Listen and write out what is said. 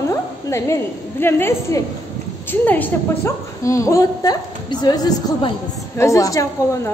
Мындай мен билем да, если чындап иштеп койсок болот да, биз өзүбүз кылбайбыз, өзүбүз жалкоолонобуз.